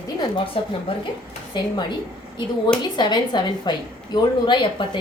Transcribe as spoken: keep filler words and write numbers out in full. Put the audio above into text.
ನನ್ನ ವಾಟ್ಸಪ್ ನಂಬರ್ಗೆ ಸೆಂಡ್ ಮಾಡಿ. ಇದು only seven seven five, ಏಳ್ನೂರ ಎಪ್ಪತ್ತೈದು.